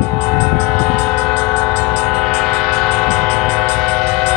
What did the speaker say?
(no speech)